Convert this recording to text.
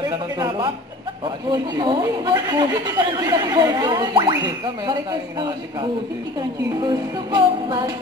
Ganda ng tulog. Bossing, oh. Bossing, chika ng chika si Bossing. Chika, meron tayong inaasikaso Bossing, chika ng chika. Gusto kong mag